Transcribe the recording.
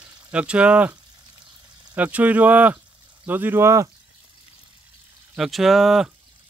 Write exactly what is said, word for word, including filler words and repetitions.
약초야, 약초 이리 와. 너도 이리 와. 약초야.